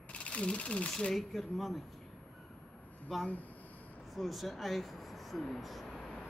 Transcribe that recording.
Een onzeker mannetje, bang voor zijn eigen gevoelens.